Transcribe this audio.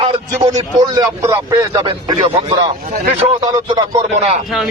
জীবনী পড়লে আপনারা পেয়ে যাবেন। প্রিয় বন্ধুরা, বিশদ আলোচনা করব না।